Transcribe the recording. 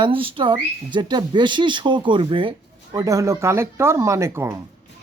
Transistor যেটা বেশি show করবে ওটা হলো কালেক্টর, মানে কম।